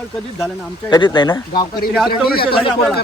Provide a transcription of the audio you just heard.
कधीच झालं ना आमच्या. कधीच नाही ना? गावकरी 73 वर्ष झाली आम्हाला.